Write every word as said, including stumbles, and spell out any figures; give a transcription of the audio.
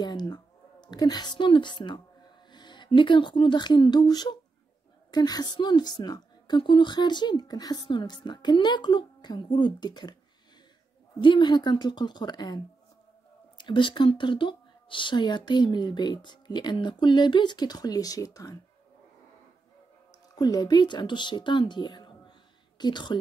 ديالنا، كنحصنوا نفسنا. ملي كنكونوا داخلين ندوشو كنحصنوا نفسنا، كنكونوا خارجين كنحصنوا نفسنا، كناكلوا كنقولوا الذكر. ديما حنا كنطلقوا القرآن باش كنطردوا الشياطين من البيت، لأن كل بيت كيدخل ليه شيطان، كل بيت عنده الشيطان ديالو كيدخل.